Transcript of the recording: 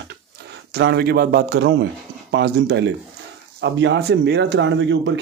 93 के बाद बात कर रहा हूँ मैं, 5 दिन पहले। अब यहाँ से मेरा 93 के ऊपर।